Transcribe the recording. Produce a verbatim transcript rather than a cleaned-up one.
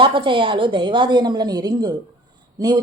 జయాపజయాలు దైవాధీనములని ఎరింగు నీవు.